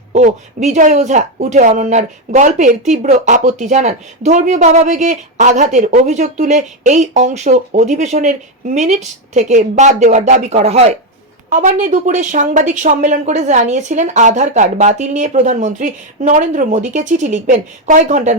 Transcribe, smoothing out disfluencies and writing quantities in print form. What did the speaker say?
ও বিজয় ওঝা উঠে অনন্যার গল্পের তীব্র আপত্তি জানান। ধর্মীয় ভাবাবেগে আঘাতের অভিযোগ তুলে এই অংশ অধিবেশনের মিনিটস থেকে বাদ দেওয়ার দাবি করা হয়। নবান্নে দুপুরে সাংবাদিক সম্মেলন করে জানিয়েছিলেন, আধার কার্ড বাতিল নিয়ে প্রধানমন্ত্রী নরেন্দ্র মোদীকে চিঠি লিখবেন। কয়েক ঘন্টার।